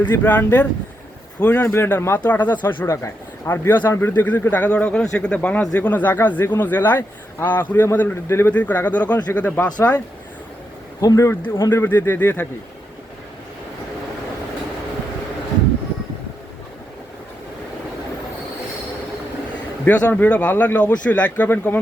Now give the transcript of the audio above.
LG ব্র্যান্ডের 4 Blender মাত্র 8600 টাকায়। আর বিয়াস আমার বিরুদ্ধে কিছু টাকা অর্ডার করেন, সেক্ষেত্রে বাংলাদেশ যে কোনো জায়গা, যে কোনো জেলায় কুরিয়ার মধ্যে ডেলিভারি টাকা অর্ডার করেন, সেক্ষেত্রে বাসায় হোম ডেলিভারি দিয়ে থাকি। বিয়াস আমার ভিডিওটা ভালো লাগলে অবশ্যই লাইক করবেন, কমেন্ট।